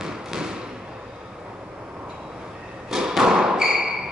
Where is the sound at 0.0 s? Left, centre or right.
Centre.